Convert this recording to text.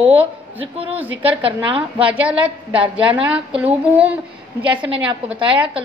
ज़िक्र जिक्र करना, वजलत डर जाना, कुलूबुहुम जैसे मैंने आपको बताया।